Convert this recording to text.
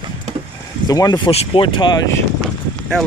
The wonderful Sportage.